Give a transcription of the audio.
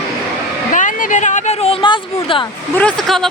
Benle beraber olmaz buradan. Burası kalabalık.